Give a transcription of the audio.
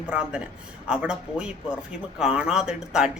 പ്രാന്തന്. അവിടെ പോയി പെർഫ്യൂം കാണാതെ എടുത്ത്.